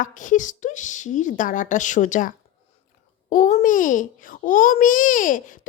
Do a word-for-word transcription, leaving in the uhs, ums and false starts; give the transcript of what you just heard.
রাখিস তুই শির দাঁড়াটা সোজা। ও মেয়ে, ও মেয়ে।